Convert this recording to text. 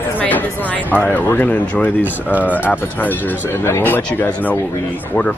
My Invisalign. All right, we're gonna enjoy these appetizers, and then we'll let you guys know what we order.